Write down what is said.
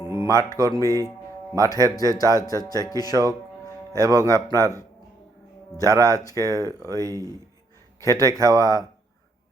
মাঠকর্মী, মাঠের যে কৃষক এবং আপনার যারা আজকে ওই খেটে খাওয়া।